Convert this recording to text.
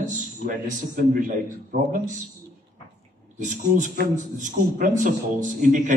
Who had discipline-related problems. The school principals indicated.